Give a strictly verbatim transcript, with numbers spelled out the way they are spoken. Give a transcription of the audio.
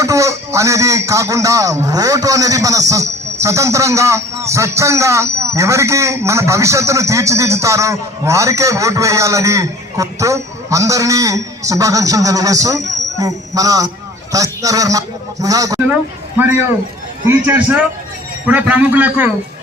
Vote అనేది కాకుండా vote అనేది మన స్వ- స్వతంత్రంగా, స్వచ్ఛంగా ఎవరికి మన భవిష్యత్తును తీర్చిదిద్దుతారో వారికే ఓటు వేయాలని కోరుతూ, అందరినీ శుభాకాంక్షలు తెలియజేస్తూ మన తహసీల్దార్ గారు మాట్లాడాల్సిందిగా. మరియు టీచర్స్, పుర ప్రముఖులకు.